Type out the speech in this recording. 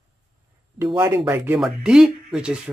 Dividing by gamma d, which is